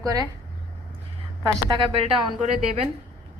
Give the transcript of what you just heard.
করে পাশে থাকা বেলটা অন করে দেবেন।